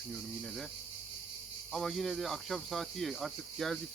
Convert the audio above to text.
Düşünüyorum yine de. Ama yine de akşam saati artık geldi.